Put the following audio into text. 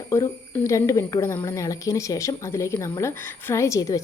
ഒരു 2 മിനിറ്റ് കൂടെ നമ്മളൊന്ന് ഇളക്കിയതിന് ശേഷം അതിലേക്ക് നമ്മൾ ഫ്രൈ ചെയ്ത് വെച്ച